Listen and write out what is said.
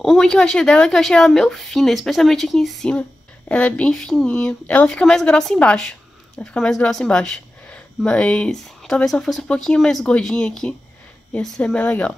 O ruim que eu achei dela é que eu achei ela meio fina, especialmente aqui em cima. Ela é bem fininha. Ela fica mais grossa embaixo. Ela fica mais grossa embaixo. Mas talvez só fosse um pouquinho mais gordinha aqui. Ia ser mais legal.